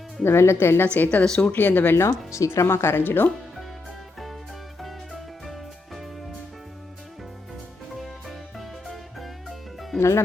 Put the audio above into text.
இந்த வெல்லத்தை எல்லாம் சேர்த்து அந்த சூட்லேயே அந்த வெல்லம் சீக்கிரமாக கரைஞ்சிடும். நல்லா.